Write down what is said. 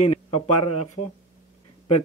Párrafo.